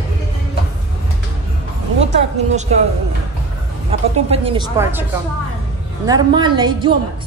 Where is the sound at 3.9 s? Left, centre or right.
Centre.